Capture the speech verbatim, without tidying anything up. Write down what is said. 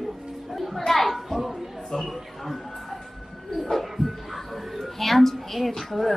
Hand-painted coat of